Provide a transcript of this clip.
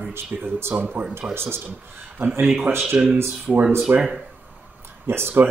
Reach because it's so important to our system. Any questions for Ms. Ware? Yes, go ahead.